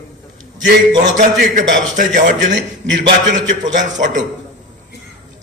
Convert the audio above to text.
যে গণতান্ত্রিক একটা ব্যবস্থায় যাওয়ার জন্য নির্বাচন হচ্ছে প্রধান ফটক।